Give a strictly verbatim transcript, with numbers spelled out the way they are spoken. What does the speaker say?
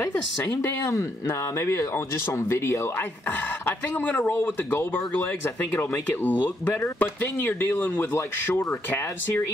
They the same damn... Nah, maybe on, just on video. I I think I'm going to roll with the Goldberg legs. I think it'll make it look better. But then you're dealing with, like, shorter calves here.